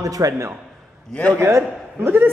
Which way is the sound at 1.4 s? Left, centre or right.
Right.